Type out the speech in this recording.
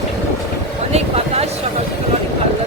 অনেক বাতাস, সকাল সকাল অনেক ভালো।